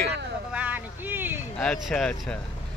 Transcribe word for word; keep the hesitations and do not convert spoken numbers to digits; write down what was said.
भगवान की। अच्छा अच्छा।